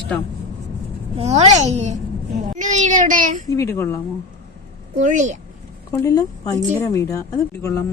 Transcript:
ഇഷ്ടം. മോളെ, വീടെവിടെ? ഈ വീട് കൊള്ളാമോ? കൊള്ളിയ. കൊള്ളില്ല, ഭയങ്കര വീടാ. അത് കൊള്ളാമോ?